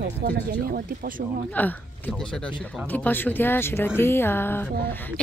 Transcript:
Tib pob su thiab sawv daws tib.